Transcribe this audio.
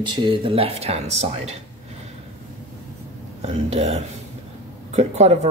To the left-hand side, and quite a